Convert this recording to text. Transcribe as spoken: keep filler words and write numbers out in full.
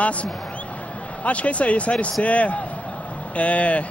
Máximo. Acho que é isso aí, Série C é, é.